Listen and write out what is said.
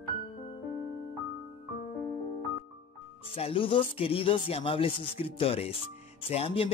Saludos queridos y amables suscriptores, sean bienvenidos.